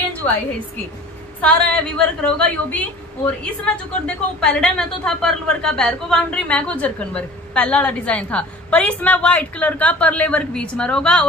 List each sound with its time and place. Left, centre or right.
1.4 s a woman's voice: centre